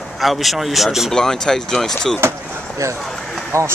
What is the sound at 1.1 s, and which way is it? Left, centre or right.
Speech, centre.